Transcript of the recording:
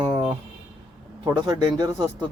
थोडंसं डेंजरस असतं.